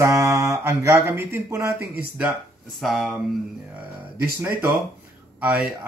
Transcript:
Ang gagamitin po nating isda sa dish na ito ay